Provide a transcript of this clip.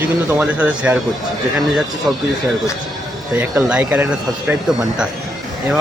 কিন্তু তোমাদের সাথে শেয়ার করছি, যেখানে যাচ্ছি সব কিছু শেয়ার করছি, তাই একটা লাইক আর একটা সাবস্ক্রাইব তো বানতা। এবার।